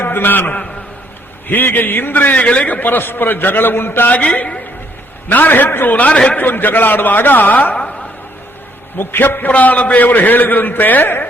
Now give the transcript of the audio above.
ನಾನು. ಹೀಗೆ ಇಂದ್ರಿಯಗಳಿಗೆ ಪರಸ್ಪರ ಜಗಳ ಉಂಟಾಗಿ ನಾನು ಹೆಚ್ಚು ನಾನು ಹೆಚ್ಚು ಅಂತ ಜಗಳ ಆಡುವಾಗ ಮುಖ್ಯ ಪ್ರಾಣದೇವರು ಹೇಳಿದ್ರಂತೆ.